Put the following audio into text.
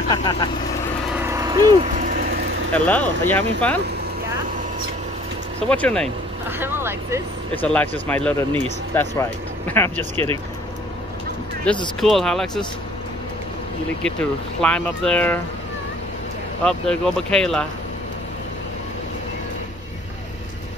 Woo. Hello, are you having fun? Yeah. So what's your name? I'm Alexis. It's Alexis, my little niece. That's right. I'm just kidding. This is cool, huh, Alexis? You get to climb up there. Up there go Michaela.